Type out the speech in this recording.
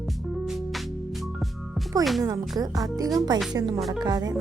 അപ്പോൾ ഇന്ന് നമുക്ക് അധികം പൈസയൊന്നും മുടക്കാതെ